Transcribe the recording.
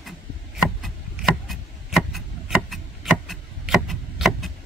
(no speech)